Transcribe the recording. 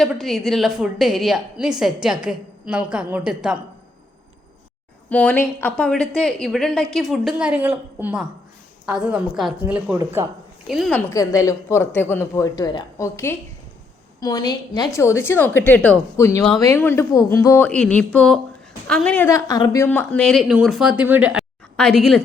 ഇഷ്ടപ്പെട്ട രീതിയിലുള്ള food area നീ സെറ്റാക്ക്, നമുക്ക് അങ്ങോട്ട് എത്താം. മോനെ, അപ്പം അവിടുത്തെ ഇവിടെ ഉണ്ടാക്കിയ ഫുഡും കാര്യങ്ങളും ഉമ്മ അത് നമുക്ക് ആർക്കെങ്കിലും കൊടുക്കാം. ഇന്ന് നമുക്ക് എന്തായാലും പുറത്തേക്കൊന്ന് പോയിട്ട് വരാം. ഓക്കെ മോനെ, ഞാൻ ചോദിച്ചു നോക്കട്ടെ കേട്ടോ. കുഞ്ഞുവാവയും കൊണ്ട് പോകുമ്പോൾ ഇനിയിപ്പോൾ അങ്ങനെ അതാ അറബിയമ്മ നേരെ നൂർ ഫാത്തിമയുടെ അരികിലെത്തി.